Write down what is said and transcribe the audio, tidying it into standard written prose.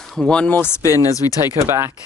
One more spin as we take her back.